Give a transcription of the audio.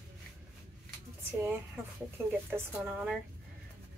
Let's see if we can get this one on her.